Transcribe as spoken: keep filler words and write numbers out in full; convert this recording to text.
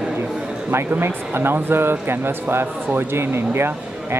Micromax announced the Canvas five four G in India.